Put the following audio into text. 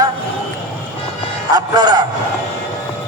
আপনারা।